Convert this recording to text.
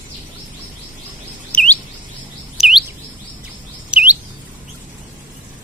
(no speech)